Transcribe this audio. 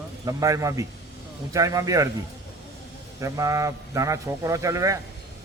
લંબાઈમાં બી, ઊંચાઈમાં બી અડધી. તેમાં નાના છોકરો ચલવે.